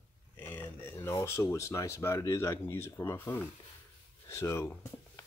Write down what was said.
And also what's nice about it is I can use it for my phone. So.